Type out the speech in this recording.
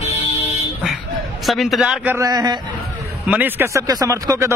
सब इंतजार कर रहे हैं मनीष कश्यप के समर्थकों के।